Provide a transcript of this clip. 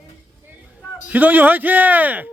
기동이 화이팅!